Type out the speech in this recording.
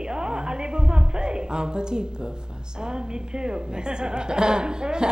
Oh, allez-vous français? Un petit peu français. Ah, me too. Merci.